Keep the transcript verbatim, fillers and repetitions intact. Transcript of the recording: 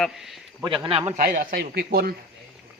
บ่อยากให้น้ำมันใสแล้วใส่บักพริกป่น